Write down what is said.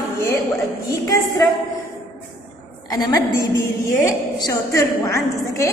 الياء وقبليه كسرة. أنا مد بالياء شاطر وعندي ذكاء.